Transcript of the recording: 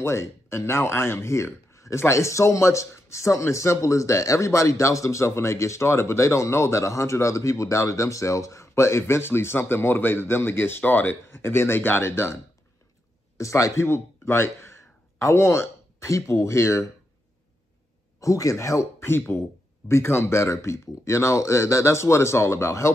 Way, and now I am here. It's like, it's so much something as simple as that. Everybody doubts themselves when they get started, but they don't know that 100 other people doubted themselves, but eventually something motivated them to get started, and then they got it done. It's like people, like, I want people here who can help people become better people. You know, that's what it's all about.